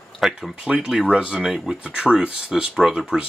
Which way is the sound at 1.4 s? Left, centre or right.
Centre.